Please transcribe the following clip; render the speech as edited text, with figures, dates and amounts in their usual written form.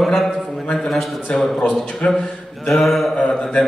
Град. В момента нашата цел е простичка: да дадем